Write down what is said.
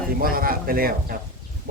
ที่มรณะไปแล้วครับ